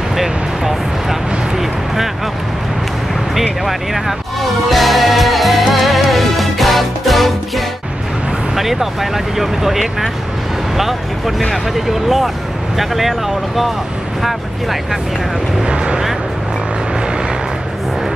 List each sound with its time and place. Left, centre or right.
0.1 s a sound: centre
3.3 s music: centre
8.5 s speech: centre
14.2 s speech: centre
15.6 s speech: right